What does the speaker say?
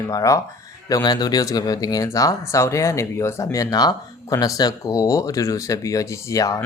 မှာတော့ လုပ်ငန်းသုံး တရုတ်စကားပြောသင်ခန်းစာ စာအုပ်ထဲကနေပြီးတော့ စာမျက်နှာ 79 ကို အတူတူဆက်ပြီးတော့ ကြည့်ကြည့်ရအောင်။